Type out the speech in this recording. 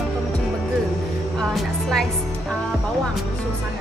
Contoh macam burger, nak slice bawang, so sangat.